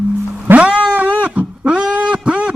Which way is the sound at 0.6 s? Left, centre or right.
Centre.